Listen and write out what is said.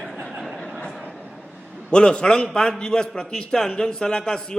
બોલો, સળંગ 5 દિવસ પ્રતિષ્ઠા અંજન સલાકા.